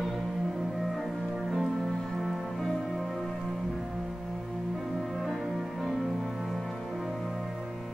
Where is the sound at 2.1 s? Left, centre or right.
Centre.